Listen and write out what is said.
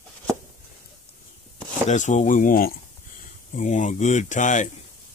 That's what we want. We want a good tight.